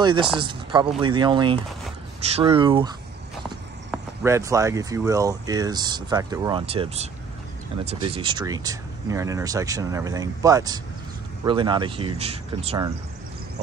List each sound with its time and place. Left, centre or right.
0.0 s speech: centre
3.4 s speech: centre